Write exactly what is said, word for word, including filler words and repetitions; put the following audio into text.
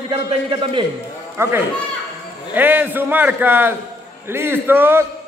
Explicando técnica también. Ok. En sus marcas, listos.